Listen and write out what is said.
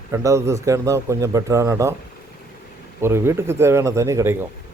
ரெண்டாவது ஸ்கேன் தான் கொஞ்சம் பெட்டரான இடம். ஒரு வீட்டுக்கு தேவையான தண்ணி கிடைக்கும்.